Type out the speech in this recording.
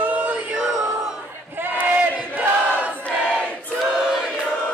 You. Happy birthday to you.